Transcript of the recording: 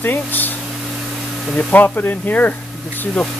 And you pop it in here, you can see the